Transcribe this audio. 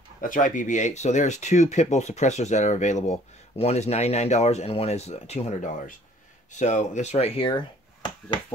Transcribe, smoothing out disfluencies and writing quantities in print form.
That's right, BB-8. So there's two Pitbull suppressors that are available. One is $99 and one is $200. So this right here is a